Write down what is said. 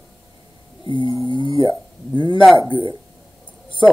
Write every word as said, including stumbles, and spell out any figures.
Yeah, not good. So.